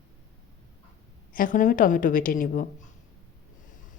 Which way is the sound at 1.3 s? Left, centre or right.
Left.